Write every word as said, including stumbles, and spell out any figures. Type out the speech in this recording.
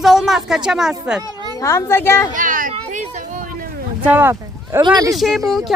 Olmaz, kaçamazsın. Hamza gel. Ya teyze, o oynamıyor. Tamam. Ömer, bir şey bul.